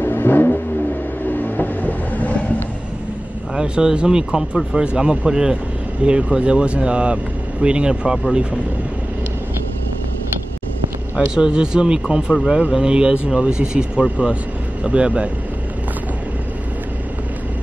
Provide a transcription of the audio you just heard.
Alright, so it's gonna be comfort first. I'm gonna put it here because it wasn't reading it properly from there. Alright, so this is gonna be comfort rev, and then you guys can obviously see Sport Plus. I'll be right back.